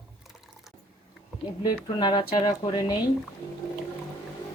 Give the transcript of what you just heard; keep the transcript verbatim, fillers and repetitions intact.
এগুলো একটু নাড়াচাড়া করে নেই।